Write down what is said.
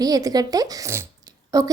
ఎందుకంటే ఒక